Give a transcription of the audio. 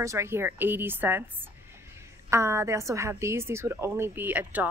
Right here, 80 cents. They also have these. These would only be $1.